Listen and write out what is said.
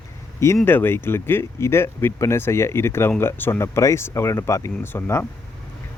இந்த வெஹிக்கிளுக்கு இதை விற்பனை செய்ய இருக்கிறவங்க சொன்ன ப்ரைஸ் எவ்வளோன்னு பார்த்தீங்கன்னு சொன்னால்,